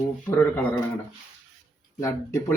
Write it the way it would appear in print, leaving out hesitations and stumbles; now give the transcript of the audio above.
Super ഒരു കളറാണ് കണ്ടോ, നല്ല അടിപൊളി.